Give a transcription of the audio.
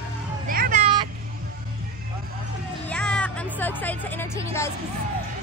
They're back. Yeah, I'm so excited to entertain you guys because